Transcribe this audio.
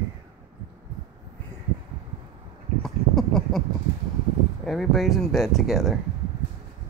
Everybody's in bed together.